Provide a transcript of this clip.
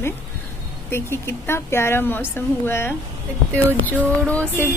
देखिए कितना प्यारा मौसम हुआ है, देखते हो जोरों से।